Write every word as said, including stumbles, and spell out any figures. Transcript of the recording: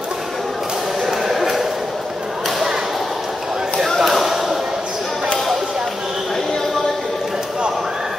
线上。